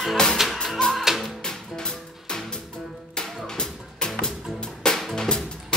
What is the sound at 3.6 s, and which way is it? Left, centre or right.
Music, centre.